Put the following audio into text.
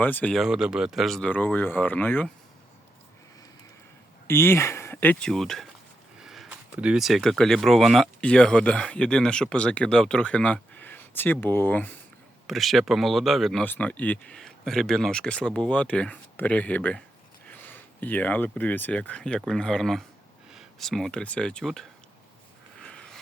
Ця ягода буде теж здоровою, гарною. І Етюд. Подивіться, яка калібрована ягода. Єдине, що позакидав трохи на ці, бо прищепа молода відносно і гребіножки слабуваті, перегиби є. Але подивіться, як він гарно смотриться, Етюд.